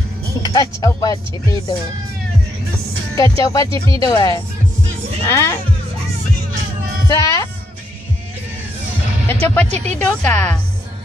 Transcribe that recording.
Kacau pakcik tidur. Kacau pakcik tidur eh. Ha? Sah? Kacau pakcik tidur kah?